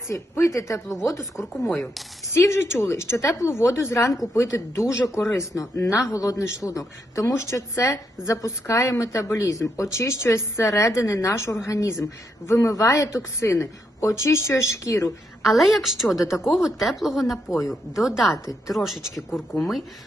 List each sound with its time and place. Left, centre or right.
0.1 s speech: left
1.7 s speech: centre
2.4 s speech: left
15.5 s speech: centre
16.0 s a woman's voice: left
16.4 s speech: centre